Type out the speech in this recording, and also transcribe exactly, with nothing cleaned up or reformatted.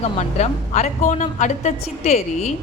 மன்றம், அரக்கோணம் அடுத்த சித்தேரி.